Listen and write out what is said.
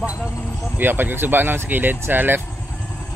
Uya, pagkagsuba na sa kilid, sa left.